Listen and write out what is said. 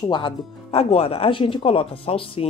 Suado. Agora, a gente coloca salsinha.